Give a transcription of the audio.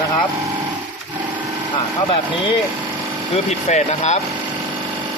นะครับ ถ้าแบบนี้ คือผิดเฟสนะครับ